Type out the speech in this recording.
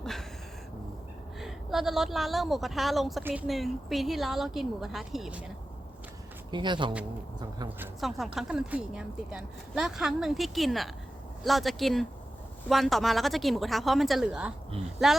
เราจะลดละเลิกหมูกระทะลงสักนิดนึง ปีที่แล้วเรากินหมูกระทะถี่เหมือนกันนะ นี่แค่สองสองครั้งครั้ง สองสามครั้งแต่มันถี่ไงมันติดกัน แล้วครั้งหนึ่งที่กินอ่ะ เราจะกินวันต่อมาเราก็จะกินหมูกระทะเพราะมันจะเหลือ อืม แล้ว